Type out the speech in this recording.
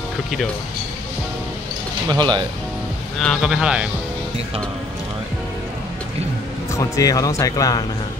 Cookie dough. ไม่เท่าไหร่ ก็ไม่เท่าไหร่ นี่ครับ ของเจเขาต้องไซส์กลางนะฮะ